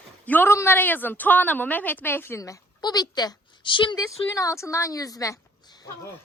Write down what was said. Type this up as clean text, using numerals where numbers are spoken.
Yorumlara yazın. Tuana mı, Mehmet mi, Eflin mi? Bu bitti. Şimdi suyun altından yüzme.